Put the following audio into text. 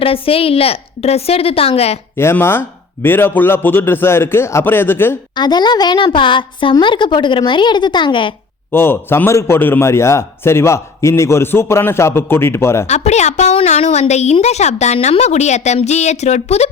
ட்ரெஸ்ஸே இல்லை, ட்ரெஸ் எடுத்து தாங்க. ஏமா, பீரோ ஃபுல்லா புது ட்ரெஸ்ஸாக இருக்கு, அப்புறம் எதுக்கு? அதெல்லாம் வேணாம்ப்பா, சம்மருக்கு போட்டுக்கிற மாதிரி எடுத்து தாங்க. ஓ, சம்மருக்கு போட்டுக்கிற மாதிரியா? சரி வா, இன்னைக்கு ஒரு சூப்பரான ஷாப்புக்கு கூட்டிட்டு போறேன். அப்படி அப்பாவும் நானும் வந்த இந்த ஷாப் தான் நம்ம குடியாத்தம் GH road புது.